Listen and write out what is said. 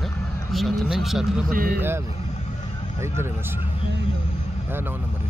7 نہیں، 7 نمبر نہیں، ایہہ وے۔ ایدھر ہے بس۔ ایہہ 9 نمبر۔